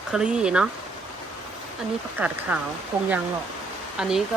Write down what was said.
เคอรี่เนาะ อันนี้ผักกาดขาวคงยังหรอก อันนี้ก็